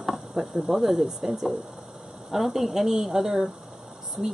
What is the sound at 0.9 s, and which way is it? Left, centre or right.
Speech, right.